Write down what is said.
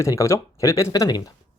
테니까, 그죠? 걔를 빼자는 얘기입니다.